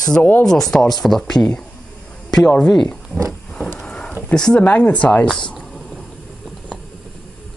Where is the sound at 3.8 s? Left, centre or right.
Centre.